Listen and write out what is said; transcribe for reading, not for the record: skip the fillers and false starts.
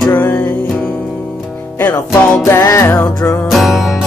Drink and I fall down drunk.